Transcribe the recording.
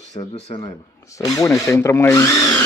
Se duse naiba. Sunt bune și intră mai...